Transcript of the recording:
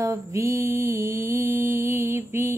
V, V.